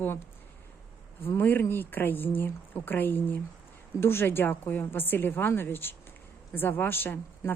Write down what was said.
В мирній країні Україні. Дуже дякую, Василь Іванович, за ваше навчання.